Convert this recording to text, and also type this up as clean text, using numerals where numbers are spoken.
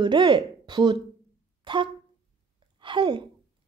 를 부탁할.